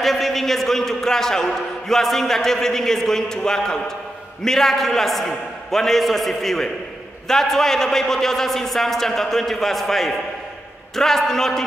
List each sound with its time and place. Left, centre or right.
0.0 s a man's voice: centre